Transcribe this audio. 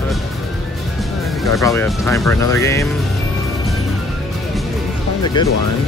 I think I probably have time for another game. Let's find a good one.